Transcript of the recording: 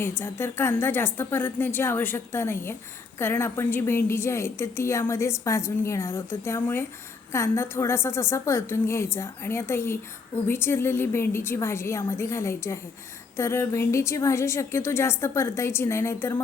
घ्यायचा. तर कांदा जास्त परतण्याची आवश्यकता नाही आहे, कारण आपण जी भेंडी जी आहे तर ती यामध्येच भाजून घेणार आहोत, तर त्यामुळे कांदा थोडासाच असा परतून घ्यायचा. आणि आता ही उभी चिरलेली भेंडीची भाजी यामध्ये घालायची आहे. तर भेंडीची भाजी शक्यतो जास्त परतायची नाही, नाहीतर मग.